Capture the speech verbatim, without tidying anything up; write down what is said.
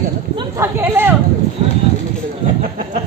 तुम थकेले हो।